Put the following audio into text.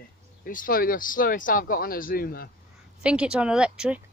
This is probably the slowest I've got on a Zoomer. I think it's on electric.